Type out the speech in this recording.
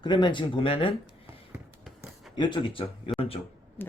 그러면 지금 보면은 이쪽 있죠. 요런 쪽.